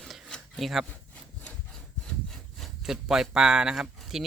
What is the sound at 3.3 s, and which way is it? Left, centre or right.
Speech, centre.